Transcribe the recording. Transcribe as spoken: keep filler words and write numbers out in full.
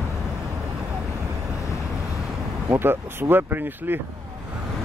Вот сюда принесли.